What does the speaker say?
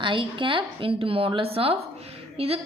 I cap into modulus of இது.